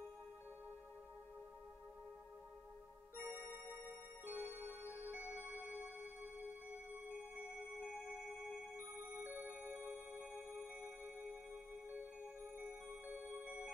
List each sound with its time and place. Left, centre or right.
3.2 s music: right
7.3 s music: centre
9.2 s music: right
12.5 s music: right